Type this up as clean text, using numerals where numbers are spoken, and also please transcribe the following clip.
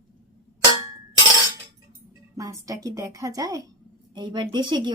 মাছটা কি দেখা যায়? এইবার দেশে গিয়ে।